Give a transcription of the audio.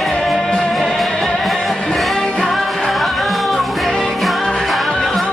내가 하면, 내가 하면.